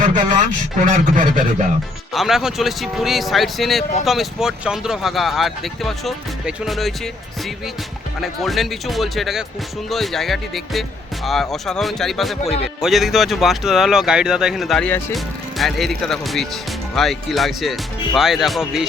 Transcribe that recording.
Launch Konark पर करेगा। আমরা এখন চলে এসেছি পুরী সাইট সিনে প্রথম স্পট চন্দ্রভাগা। আর দেখতে পাচ্ছ পেছনে রয়েছে সি বিচ, মানে গোল্ডেন বিচও বলছে এটাকে। খুব সুন্দর এই জায়গাটি দেখতে আর অসাধারণ চারিপাশে পরিবেশ। ওই যে দেখতে পাচ্ছ বাসটা দাঁড়ালো, গাইড দাদা এখানে দাঁড়িয়ে আছে। অ্যান্ড এই দিকটা দেখো বিচ, ভাই কি লাগছে ভাই, দেখো বিচ।